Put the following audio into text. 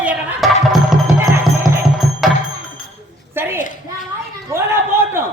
சரி, போனா போட்டோம்.